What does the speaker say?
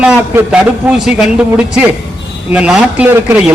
கொரோனாக்கு தடுப்பூசி கண்டுபிடிச்சு இந்த நாட்டில் இருக்கிற.